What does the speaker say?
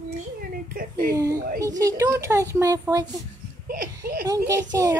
Yeah. He said, don't touch my foot. I'm just.